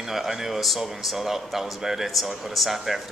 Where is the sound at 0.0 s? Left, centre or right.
Centre.